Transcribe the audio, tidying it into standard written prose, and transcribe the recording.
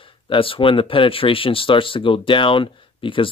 That's when the penetration starts to go down because